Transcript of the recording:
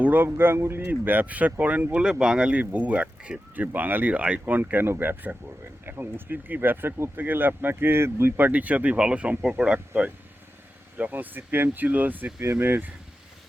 সৌরভ গাঙ্গুলি ব্যবসা করেন বলে বাঙালির বহু আক্ষেপ যে বাঙালির আইকন কেন ব্যবসা করবেন। এখন মুশকিল কি, ব্যবসা করতে গেলে আপনাকে দুই পার্টির সাথেই ভালো সম্পর্ক রাখতে হয়। যখন সিপিএম ছিল, সিপিএমের